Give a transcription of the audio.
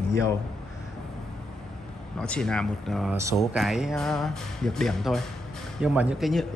Nhiều. Nó chỉ là một số cái nhược điểm thôi. Nhưng mà những cái